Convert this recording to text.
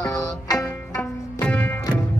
(no speech)